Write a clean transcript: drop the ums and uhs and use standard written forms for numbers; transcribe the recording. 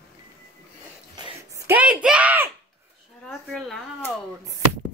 Skate! Shut up, you're loud.